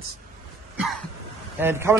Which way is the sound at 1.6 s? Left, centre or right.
Centre.